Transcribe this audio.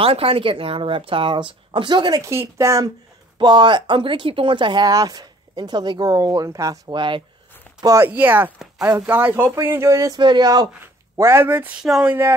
I'm kind of getting out of reptiles. I'm still going to keep them, but I'm going to keep the ones I have until they grow old and pass away. But yeah, guys, hope you enjoyed this video. Wherever it's snowing there.